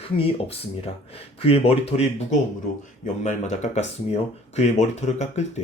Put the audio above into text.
흠이 없음이라. 그의 머리털이 무거움으로 연말마다 깎았으며 그의 머리털을 깎을 때.